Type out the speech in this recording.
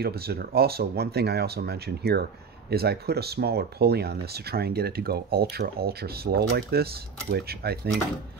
Needle positioner. Also, one thing I also mentioned here is I put a smaller pulley on this to try and get it to go ultra, ultra slow like this, which I think